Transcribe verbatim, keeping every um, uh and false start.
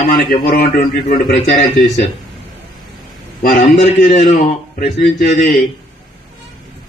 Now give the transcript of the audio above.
గ్రామానికి ఎవరు అటువంటి ప్రచారాలు చేశారు. వారందరికీ నేను ప్రశ్నించేది.